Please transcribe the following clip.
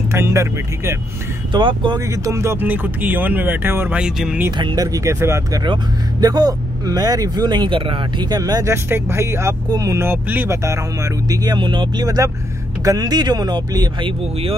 Thunder पे, ठीक है। तो आप कहोगे कि तुम तो अपनी खुद की यौन में बैठे हो और भाई जिमनी थंडर की कैसे बात कर रहे हो। देखो मैं रिव्यू नहीं कर रहा, ठीक है, मैं जस्ट एक भाई आपको मोनोपोली बता रहा हूँ मारुति की, या मोनोपोली मतलब गंदी जो मोनोपोली है भाई वो हुई है।